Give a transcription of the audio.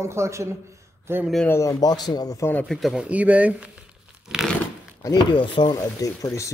Collection. Today I'm doing another unboxing of a phone I picked up on eBay. I need to do a phone update pretty soon.